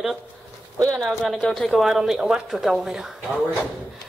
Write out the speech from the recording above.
We are now going to go take a ride on the electric elevator. Are we?